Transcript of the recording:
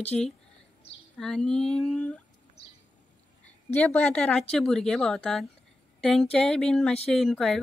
आनी जे पळय आतां रातचे भुरगे भोंवतात तेंचेय बीन मातशें इन्क्वायरी.